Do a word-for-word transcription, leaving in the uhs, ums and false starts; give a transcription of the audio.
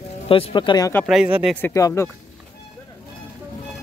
तो इस प्रकार यहाँ का प्राइस है, देख सकते हो आप लोग।